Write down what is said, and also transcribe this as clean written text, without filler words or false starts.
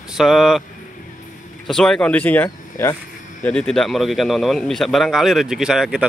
Sesuai kondisinya ya. Jadi tidak merugikan teman-teman. Bisa barangkali rezeki saya kita